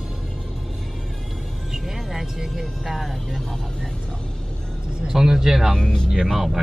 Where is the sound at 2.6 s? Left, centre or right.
Centre.